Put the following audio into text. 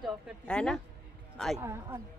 है ना? आई।